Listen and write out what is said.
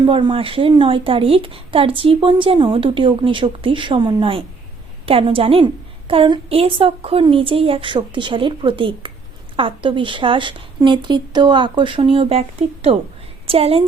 November মাসের 9 তারিখ তার জীবন যেন দুটি অগ্নিশক্তির সমন্বয়। কেন জানেন? কারণ এস অক্ষর নিজেই এক শক্তিশালীর প্রতীক। আত্মবিশ্বাস, নেতৃত্ব, আকর্ষণীয় ব্যক্তিত্ব, চ্যালেঞ্জ।